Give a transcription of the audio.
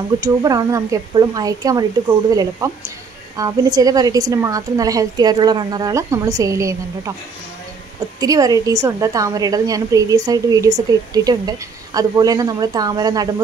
നമുക്ക് ട്യൂബറാണ് നമുക്ക് എപ്പോഴും അയക്കാൻ വേണ്ടിയിട്ട് കൂടുതൽ എളുപ്പം. പിന്നെ ചില വെറൈറ്റീസിന് മാത്രം നല്ല ഹെൽത്തി ആയിട്ടുള്ള റണ്ണറുകൾ നമ്മൾ സെയിൽ ചെയ്യുന്നുണ്ട് കേട്ടോ. ഒത്തിരി വെറൈറ്റീസ് ഉണ്ട് താമരയുടെ. ഞാൻ പ്രീവിയസ് ആയിട്ട് വീഡിയോസൊക്കെ ഇട്ടിട്ടുണ്ട്. അതുപോലെ തന്നെ നമ്മൾ താമര നടുമ്പോൾ.